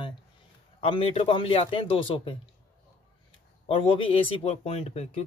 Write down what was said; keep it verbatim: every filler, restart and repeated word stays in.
है। अब मीटर को हम ले आते हैं दो सौ पे, और वो भी एसी पॉइंट पे, क्योंकि।